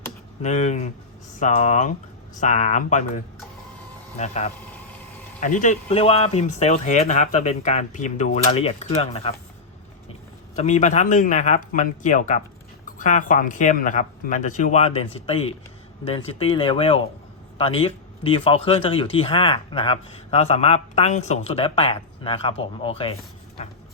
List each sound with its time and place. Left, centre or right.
0.4 s speech: left
4.2 s speech: left